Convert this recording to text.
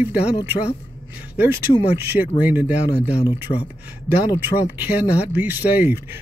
Donald Trump? There's too much shit raining down on Donald Trump. Donald Trump cannot be saved.